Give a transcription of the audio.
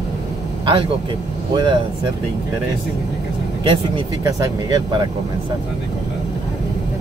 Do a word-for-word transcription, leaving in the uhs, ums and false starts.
Algo que pueda ser de interés. ¿Qué significa San Miguel? ¿Qué significa San Miguel para comenzar? San Nicolás.